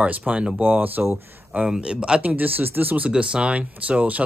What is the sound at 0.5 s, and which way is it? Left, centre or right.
Speech, right.